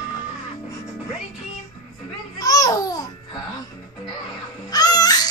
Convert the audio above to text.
Ready, team? Spin the needle. Huh?